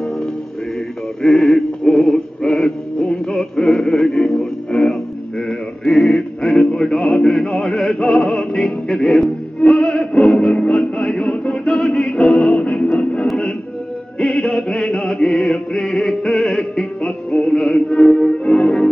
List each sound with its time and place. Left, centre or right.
1.2 s synthetic singing: centre
5.5 s music: centre
11.7 s music: centre
13.3 s music: centre
14.1 s music: centre
14.4 s music: centre